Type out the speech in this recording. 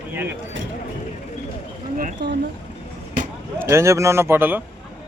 ఏం చెప్పినా పటలు?